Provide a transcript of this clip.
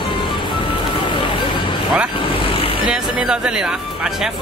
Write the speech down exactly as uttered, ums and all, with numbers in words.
好了，今天视频到这里了，把钱付。